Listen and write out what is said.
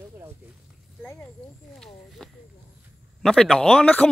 Nó phải đỏ, nó không.